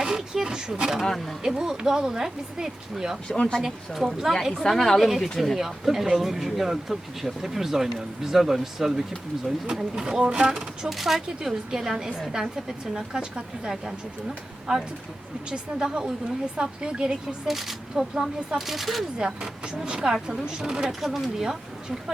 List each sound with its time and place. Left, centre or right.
0.0 s speech: centre
1.0 s speech: centre
1.4 s speech: centre
3.2 s speech: centre
3.6 s speech: centre
10.8 s speech: centre
17.5 s speech: centre
19.2 s speech: centre